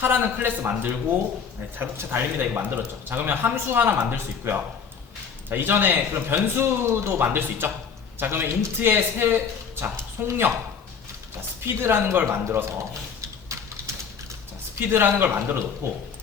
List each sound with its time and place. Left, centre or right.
0.0 s a man's voice: right
11.6 s speech: right
14.8 s speech: right